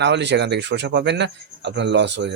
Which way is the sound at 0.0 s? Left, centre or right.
Right.